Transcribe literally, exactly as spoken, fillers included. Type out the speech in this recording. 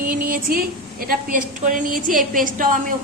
নিয়ে নিয়েছি, এটা পেস্ট করে নিয়েছি। এই পেস্টটাও আমি।